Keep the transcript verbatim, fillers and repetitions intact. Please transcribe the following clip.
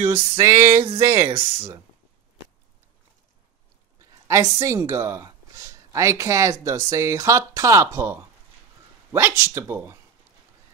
You see this? I think I can say hot top vegetable.